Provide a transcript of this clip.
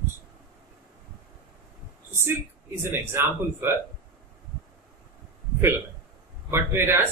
So silk is an example for filament, but whereas